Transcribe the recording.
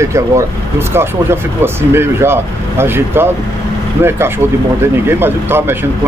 Aqui agora. E os cachorros já ficou assim meio já agitado. Não é cachorro de morder ninguém, mas ele tava mexendo com